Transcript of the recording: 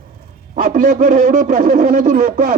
आपल्याकडे एवढे प्रशासनाचे लोक.